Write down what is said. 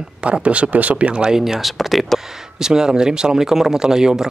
para filsuf-filsuf yang lainnya seperti itu. Bismillahirrahmanirrahim. Assalamualaikum warahmatullahi wabarakatuh.